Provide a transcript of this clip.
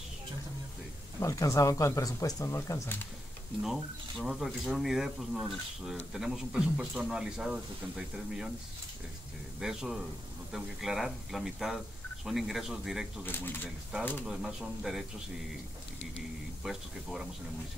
80 millones. Sí. No alcanzaban con el presupuesto, no alcanzan. No, bueno, para que se den una idea, pues tenemos un presupuesto anualizado de 73 millones. De eso lo tengo que aclarar, la mitad son ingresos directos del Estado, lo demás son derechos y impuestos que cobramos en el municipio.